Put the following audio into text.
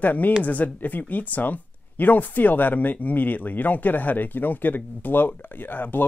That means is that if you eat some, you don't feel that immediately. You don't get a headache. You don't get a bloated